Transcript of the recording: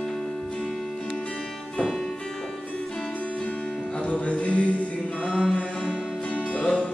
Από παιδί θυμάμαι.